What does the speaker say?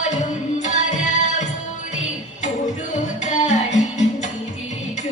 മരവൂരി.